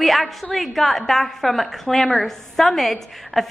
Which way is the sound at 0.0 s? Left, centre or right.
Centre.